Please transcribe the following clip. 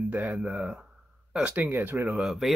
And then Sting gets rid of